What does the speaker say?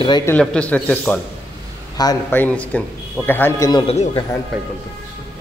Right left stretch చేసుకోవాలి. Hand పై నుంచి కింద, ఒక హ్యాండ్ కింద ఉంటుంది, ఒక హ్యాండ్ పైకి ఉంటుంది.